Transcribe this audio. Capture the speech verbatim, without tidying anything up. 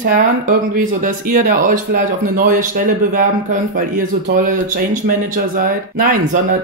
Intern irgendwie so, dass ihr da euch vielleicht auf eine neue Stelle bewerben könnt, weil ihr so tolle Change Manager seid. Nein, sondern